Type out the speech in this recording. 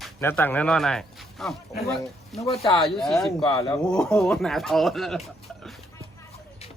แนวตั้งแน่นอนไอ้ อ้าวนึกว่าจ่าอายุ40กว่าแล้ว โอ้โหหนาเทาแล้ว